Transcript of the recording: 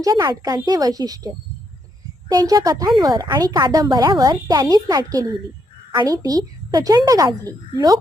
नाटकांचे वैशिष्ट्य. त्यांच्या कथांवर आणि कादंबऱ्यावर त्यांनीच नाटके लिहिली आणि ती प्रचंड गाजली. लोक.